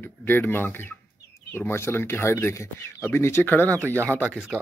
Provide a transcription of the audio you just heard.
1.5 माह के। और माशाल्लाह इनकी हाइट देखें, अभी नीचे खड़ा ना तो यहाँ तक इसका।